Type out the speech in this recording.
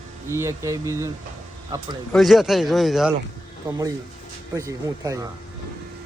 ઈ કે બીજું આપણે. હવે જે થાય જોઈ જાય. હાલો તો મળીએ પછી શું થાય. હા.